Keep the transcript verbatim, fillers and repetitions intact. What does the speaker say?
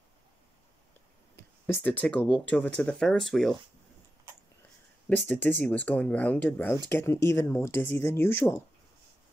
Mister Tiggle walked over to the Ferris wheel. Mister Dizzy was going round and round, getting even more dizzy than usual.